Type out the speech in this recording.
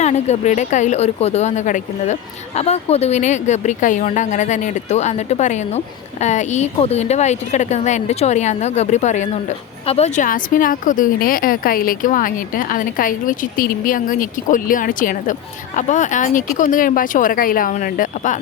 ആണ് ഗബ്രിയുടെ കയ്യിൽ ഒരു കൊതുക് വന്ന് കിടക്കുന്നത്. അപ്പോൾ ആ കൊതുവിനെ ഗബ്രി കൈ കൊണ്ട് അങ്ങനെ തന്നെ എടുത്തു. എന്നിട്ട് പറയുന്നു, ഈ കൊതുകിന്റെ വയറ്റിൽ കിടക്കുന്നത് എന്റെ ചോരയാണെന്ന് ഗബ്രി പറയുന്നുണ്ട്. അപ്പോൾ ജാസ്മിൻ ആ കൊതുകിനെ കയ്യിലേക്ക് വാങ്ങിയിട്ട് അതിനെ കയ്യിൽ വെച്ച് തിരുമ്പി അങ്ങ് ഞെക്കി കൊല്ലുകയാണ് ചെയ്യണത്. അപ്പോൾ ഞെക്കി കൊന്നു കഴിയുമ്പോൾ ആ ചോര കയ്യിലാവുന്നുണ്ട്. അപ്പോൾ